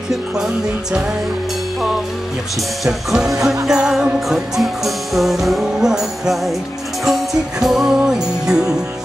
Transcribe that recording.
คือความในใจ เงียบฉิบจากคนคนเดิมคนที่คุณก็รู้ว่าใคร คนที่คอยอยู่